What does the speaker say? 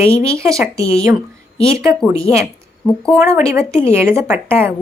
தெய்வீக சக்தியையும் ஈர்க்கக்கூடிய முக்கோண வடிவத்தில் எழுதப்பட்ட.